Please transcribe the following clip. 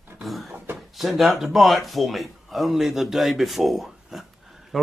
Sent out to buy it for me, only the day before.